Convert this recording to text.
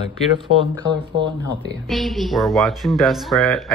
Look beautiful and colorful and healthy. Baby. We're watching Desperate.